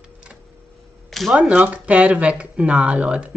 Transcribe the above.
Vannak tervek nálad.